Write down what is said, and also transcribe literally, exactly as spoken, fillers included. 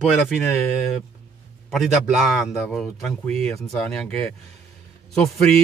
Poi alla fine partita blanda, tranquilla, senza neanche soffrire.